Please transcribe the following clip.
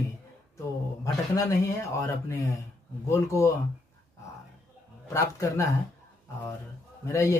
तो भटकना नहीं है और अपने गोल को प्राप्त करना है। और मेरा ये।